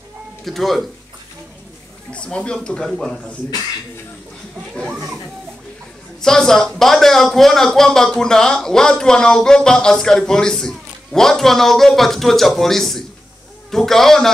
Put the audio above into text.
Kituoni. Nisimwambia mtu karibu anakasirika. Sasa baada ya kuona kwamba kuna watu wanaogopa askari polisi, watu wanaogopa kituo cha polisi, tukaona.